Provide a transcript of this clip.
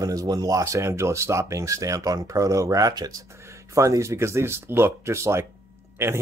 Is when Los Angeles stopped being stamped on proto ratchets. You find these because these look just like any